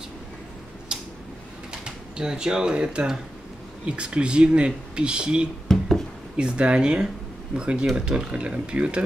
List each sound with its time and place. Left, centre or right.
0.9 s tick-tock: centre
1.7 s speech: centre
5.7 s a sound: centre
6.3 s speech: right